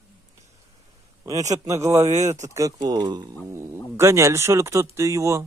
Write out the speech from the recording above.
У него что-то на голове, этот как его, гоняли, что ли, кто-то его.